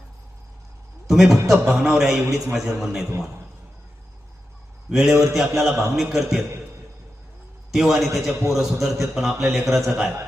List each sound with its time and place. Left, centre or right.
1.0 s a sound: centre
1.5 s a man's voice: centre
4.9 s a man's voice: centre
7.7 s a man's voice: centre